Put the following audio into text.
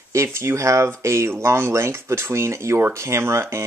If you have a long length between your camera